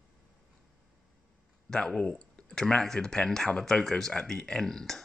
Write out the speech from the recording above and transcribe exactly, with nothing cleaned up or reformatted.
That will dramatically depend how the vote goes at the end.